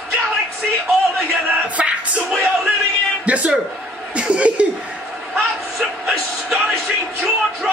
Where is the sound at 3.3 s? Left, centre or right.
Right.